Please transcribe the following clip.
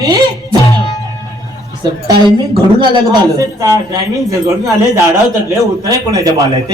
Timing घडून आलं का आलं? टायमिंग झगडून आले, झाडावर चढले, उतराय कोणाच्या बाला.